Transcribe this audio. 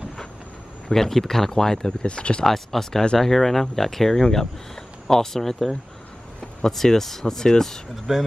We got to keep it kind of quiet though, because it's just us guys out here right now. We got Carrie and we got Austin right there. Let's see this. Let's see this. It's been.